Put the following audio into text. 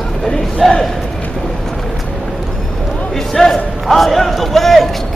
And he said, I am the way.